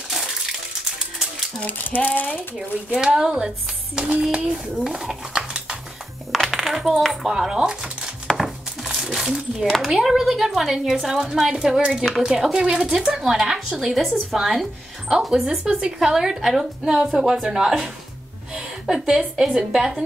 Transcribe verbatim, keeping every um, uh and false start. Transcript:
Okay, here we go. Let's see who we have. Here we go. Purple bottle. Let's see what's in here. We had a really good one in here, so I wouldn't mind if it were a duplicate. Okay, we have a different one, actually. This is fun. Oh, was this supposed to be colored? I don't know if it was or not. But this is Bethany.